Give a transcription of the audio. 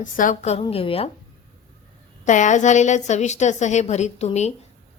सर्व करून घेऊया. तयार झालेलं चविष्ट असं हे भरीत तुम्ही.